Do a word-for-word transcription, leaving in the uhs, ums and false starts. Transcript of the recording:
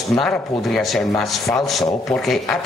Nada podría ser más falso porque ha